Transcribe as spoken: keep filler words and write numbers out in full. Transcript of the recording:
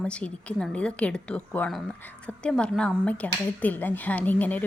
അമ്മ ചിരിക്കുന്നുണ്ട്, ഇതൊക്കെ എടുത്തു വെക്കുവാണോന്ന്. സത്യം പറഞ്ഞാൽ അമ്മയ്ക്ക് അറിയത്തില്ല ഞാനിങ്ങനെ ഒരു.